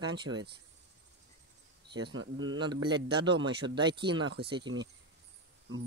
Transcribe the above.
Заканчивается. Сейчас надо, блядь, до дома еще дойти нахуй с этими.